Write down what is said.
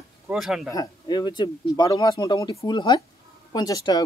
ক্রোসান্ডা। হ্যাঁ, এ হচ্ছে 12 মাস মোটামুটি ফুল হয়, 50 টাকা।